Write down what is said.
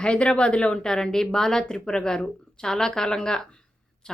హైదరాబాదులో ఉంటారండి బాలా త్రిపుర గారు. చాలా కాలంగా.